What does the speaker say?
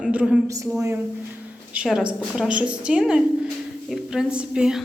Другим слоєм ще раз покрашу стіни і, в принципі,